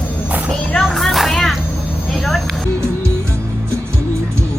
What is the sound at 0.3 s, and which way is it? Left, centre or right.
Music, right.